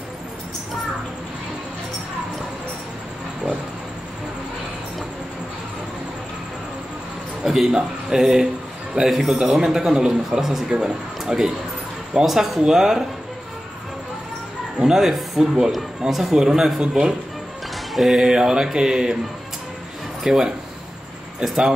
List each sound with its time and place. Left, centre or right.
7.4 s a man's voice: centre
12.3 s a man's voice: centre
14.8 s a man's voice: centre
17.9 s speech: centre
18.2 s a man's voice: centre
20.2 s a man's voice: centre